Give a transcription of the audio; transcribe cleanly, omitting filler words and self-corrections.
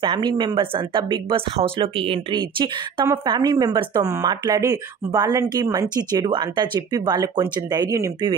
Family members అంతా big boss హౌస్లోకి entry ఇచ్చి తమ ఫ్యామిలీ మెంబర్స్తో మాట్లాడి వాళ్ళకి మంచి చెడు అంతా చెప్పి వాళ్ళకి కొంచెం ధైర్యం నింపి.